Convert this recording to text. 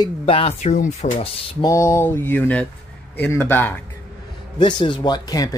Big bathroom for a small unit in the back. This is what Campit